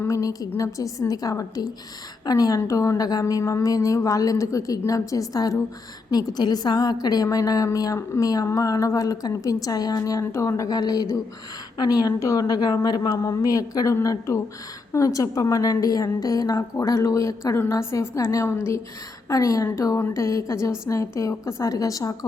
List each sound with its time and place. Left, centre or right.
0.1 s a woman's voice: left
6.1 s a woman's voice: left
10.8 s a woman's voice: left
11.8 s a woman's voice: left
12.2 s a woman's voice: left
13.3 s a woman's voice: left
16.7 s a woman's voice: left
20.1 s a woman's voice: left